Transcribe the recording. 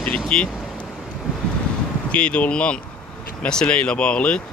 Edirik ki, qeyd olunan məsələ ilə bağlı.